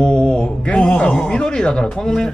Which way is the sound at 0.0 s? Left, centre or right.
Centre.